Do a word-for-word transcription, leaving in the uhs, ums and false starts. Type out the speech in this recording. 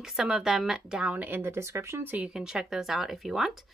Some of them down in the description so you can check those out if you want.